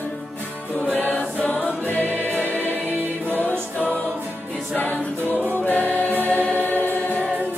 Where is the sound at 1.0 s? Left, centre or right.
Left.